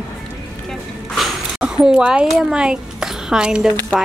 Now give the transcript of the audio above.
Why am I kind of